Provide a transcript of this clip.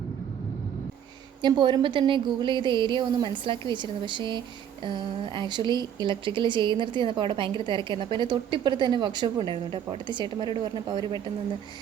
ഞാൻ പോരുമ്പോൾ തന്നെ ഗൂഗിൾ ചെയ്ത ഏരിയ ഒന്ന് മനസ്സിലാക്കി വെച്ചിരുന്നു. പക്ഷേ ആക്ച്വലി ഇലക്ട്രിക്കൽ ചെയ്യുന്നിടത്ത് ചെന്നപ്പോൾ അവിടെ ഭയങ്കര തിരക്കായിരുന്നു. അപ്പോൾ എന്റെ തൊട്ടിപ്പുറത്ത് തന്നെ വർക്ക്ഷോപ്പ് ഉണ്ടായിരുന്നു കേട്ടോ. അപ്പോൾ അവിടുത്തെ ചേട്ടന്മാരോട് പറഞ്ഞപ്പോൾ അവർ പെട്ടെന്ന്.